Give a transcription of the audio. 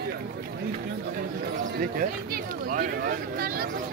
Ne ki?